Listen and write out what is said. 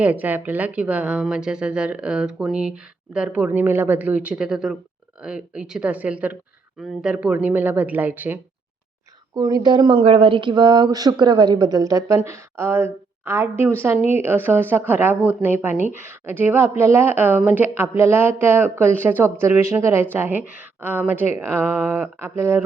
घ्यायचं आहे आपल्याला किंवा म्हणजे असं जर कोणी दर पौर्णिमेला बदलू इच्छिते तर इच्छित असेल तर दर पौर्णिमेला बदलायचे. कोणी दर मंगळवारी किंवा शुक्रवारी बदलतात, पण 8 दिवसांनी सहसा खराब होत नाही पाणी. जेव्हा आपल्याला म्हणजे आपल्याला त्या कलशाचं ऑब्झर्वेशन करायचं आहे, म्हणजे आपल्याला.